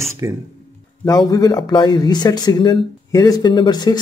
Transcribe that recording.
Pin. Now we will apply reset signal. Here is pin number 6.